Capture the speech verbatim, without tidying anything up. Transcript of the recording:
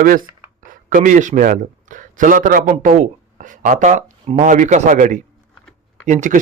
यावेळेस कमी यश मिळालं. चला तर आपण पाहू आता महाविकास आघाडी यांची कशी.